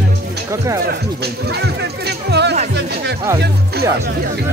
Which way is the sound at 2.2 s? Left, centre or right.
Right.